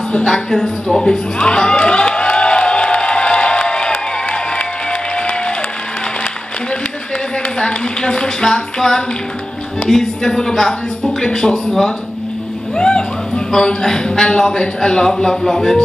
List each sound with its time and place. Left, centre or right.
0.1 s a man's voice: centre
1.4 s crowd: left
7.5 s a man's voice: centre
12.7 s a man's voice: left